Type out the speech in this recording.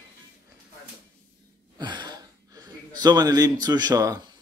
So, meine lieben Zuschauer.